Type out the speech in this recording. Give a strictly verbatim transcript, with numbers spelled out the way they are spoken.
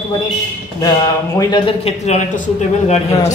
একেবারে আহ, মহিলাদের ক্ষেত্রে অনেকটা সুটেবল গাড়ি আছে।